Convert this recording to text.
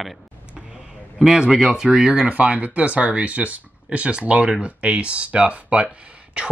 And as we go through, you're going to find that this Harvey's just loaded with Ace stuff, but